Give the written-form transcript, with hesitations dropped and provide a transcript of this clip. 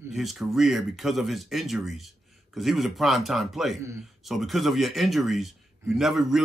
His career because of his injuries, because he was a primetime player. So because of your injuries, you never really.